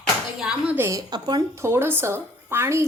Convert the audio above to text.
तर यामध्ये आपण थोडंसं पाणी.